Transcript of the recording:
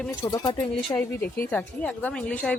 এমনি ছোটোখাটো English ivy রেখেই থাকি, একদম ইংলিশ আইভি।